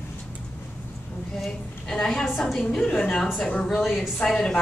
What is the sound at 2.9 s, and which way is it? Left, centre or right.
Speech, left.